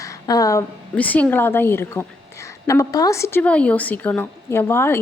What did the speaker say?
விஷயங்களாக தான் இருக்கும். நம்ம பாசிட்டிவாக யோசிக்கணும்.